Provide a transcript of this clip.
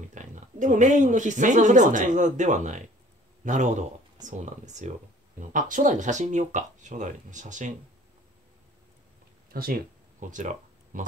みたいな。でもメインの必殺技ではない。メインの必殺技ではない。なるほど。そうなんですよ。あ、初代の写真見よっか。初代の写真。写真。こちら。